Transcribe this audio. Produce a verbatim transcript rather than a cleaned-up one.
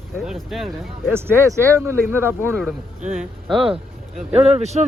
Stay stay ഒന്നുമില്ല, ഇന്നതാ പോണു ഇവിടുന്ന്. ആ, എവിടെ വിഷ്ണു?